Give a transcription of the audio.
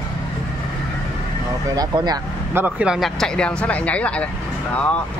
Ok, đã có nhạc. Bắt đầu khi nào nhạc chạy đèn sẽ lại nháy lại này. Đó.